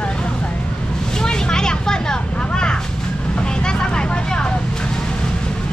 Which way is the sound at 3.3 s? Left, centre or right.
Left.